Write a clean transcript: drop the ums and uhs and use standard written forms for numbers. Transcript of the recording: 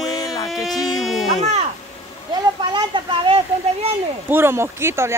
Qué chivo. Mamá, dele para adelante para ver dónde viene. Puro mosquito le.